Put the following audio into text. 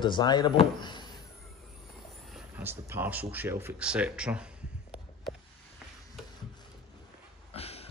Desirable. Has the parcel shelf, etc.